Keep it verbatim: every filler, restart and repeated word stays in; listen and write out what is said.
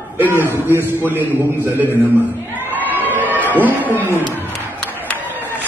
Engezukuya esikoleni ngoba umzali engenamali. Wonke umuntu.